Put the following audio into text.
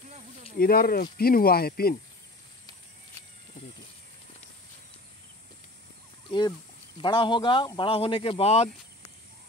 इधर पिन हुआ है, पिन। देखिए ये बड़ा होगा, बड़ा होने के बाद।